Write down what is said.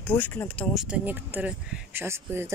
Пушкина, потому что некоторые сейчас поезда.